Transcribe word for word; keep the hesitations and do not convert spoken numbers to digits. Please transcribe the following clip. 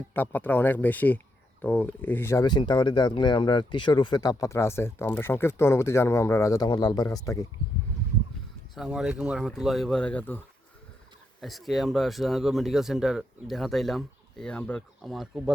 তাপমাত্রা অনেক বেশি, তো এই হিসাবে চিন্তা করে দেখলে আমরা ত্রিশের উপরে তাপমাত্রা আছে। তো আমরা সংক্ষিপ্ত অনুভূতি জানবো আমরা রাজা আহমদ লালভাইয়ের কাছ থেকে। আসসালামু আলাইকুম রহমতুল্লাহ বারাকাতু। আজকে আমরা সুজানগর মেডিকেল সেন্টার দেখাতাইলাম। এই আমরা আমার খুব।